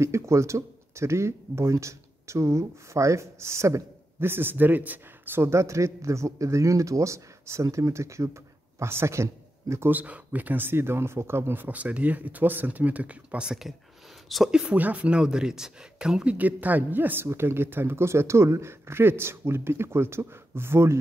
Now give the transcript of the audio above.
Equal to 3.257. This is the rate. So that rate, the unit was centimeter cube per second, because we can see the one for carbon dioxide here, it was centimeter cube per second. So if we have now the rate, can we get time? Yes, we can get time, because we are told rate will be equal to volume.